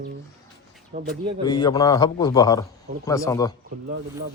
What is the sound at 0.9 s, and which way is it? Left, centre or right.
Speech, right.